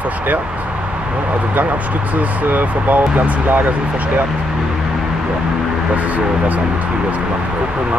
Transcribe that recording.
Verstärkt, ne? Also Gangabstütze ist verbaut, die ganzen Lager sind verstärkt. Ja, das ist so, was am Getriebe jetzt gemacht wird.